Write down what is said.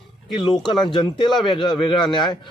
की लोकल आणि जनतेला वेगळा वेगळा न्याय.